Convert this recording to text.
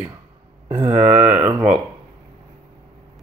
Well.